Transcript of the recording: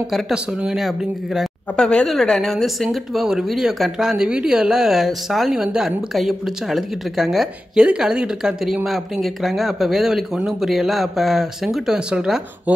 கரெக்டாக சொல்லுங்கண்ணே அப்படின்னு கேட்குறாங்க. அப்போ வேதவல்லியோட அண்ணன் வந்து செங்குட்டுவன் ஒரு வீடியோ காட்டுறான். அந்த வீடியோவில் சாலினி வந்து அன்பு கையை பிடிச்சி அழுதுகிட்டு இருக்காங்க. எதுக்கு அழுதுகிட்டு இருக்கா தெரியுமா அப்படின்னு கேட்குறாங்க. அப்போ வேதவழிக்கு ஒன்றும் புரியலை. அப்போ செங்குட்டுவன் சொல்கிறான், ஓ.